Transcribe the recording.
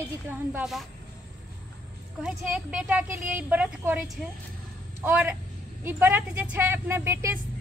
जितवाहन बाबा कहै छै एक बेटा के लिए ई व्रत करै छै और ई व्रत जे छै अपना बेटे।